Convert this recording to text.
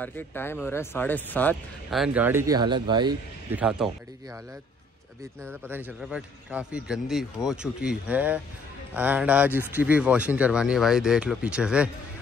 Market time हो रहा है 7:30 एंड गाड़ी की हालत भाई दिखाता हूँ। गाड़ी की हालत अभी इतना ज़्यादा पता नहीं चल रहा, बट काफ़ी गंदी हो चुकी है। एंड आज इसकी भी वॉशिंग करवानी है भाई, देख लो पीछे से।